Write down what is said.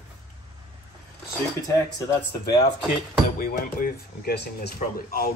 Supertech, so that's the valve kit that we went with. I'm guessing there's probably old